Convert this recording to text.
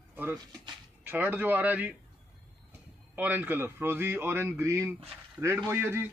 और थर्ड जो आ रहा है जी orange colour, फिरोजी orange green, rate वही है जी।